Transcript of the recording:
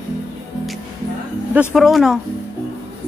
Dos por uno.